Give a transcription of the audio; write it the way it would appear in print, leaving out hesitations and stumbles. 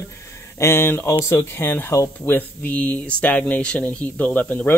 and also can help with the stagnation and heat buildup in the rotor.